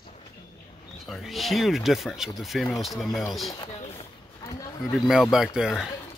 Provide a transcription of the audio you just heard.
So a huge difference with the females to the males. There'll be male back there.